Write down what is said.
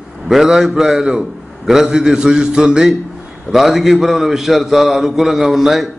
భేదాభిప్రాయాలు గ్రహస్థితి సూచిస్తుంది. రాజకీయపరమైన విషయాలు చాలా అనుకూలంగా ఉన్నాయి.